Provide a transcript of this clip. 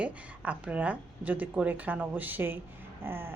আপনারা যদি করে খান অবশ্যই।